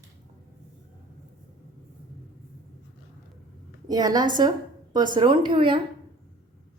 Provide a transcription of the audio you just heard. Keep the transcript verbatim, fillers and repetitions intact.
याला असं पसरवून ठेवूया.